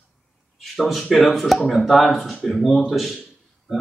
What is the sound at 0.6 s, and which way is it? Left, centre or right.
Speech, centre.